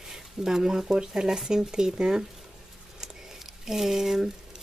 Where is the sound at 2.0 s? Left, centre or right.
Right.